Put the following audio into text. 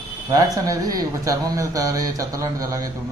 Wax అనేది ఒక చర్మం మీద తయారయ్యే చెత్త లాంటిది ఎలాగైతే ఉంటుందో.